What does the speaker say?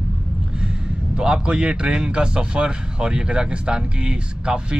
तो आपको ये ट्रेन का सफ़र और ये कजाकिस्तान की काफ़ी